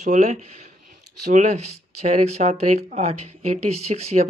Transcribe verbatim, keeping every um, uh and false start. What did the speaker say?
सोलह सोलह छः एक सात एक आठ, एटी सिक्स। ये।